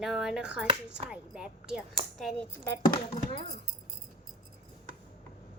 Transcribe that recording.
นอนนะคะฉันใส่แบบเดียว แต่นี่แบบเดียวมาก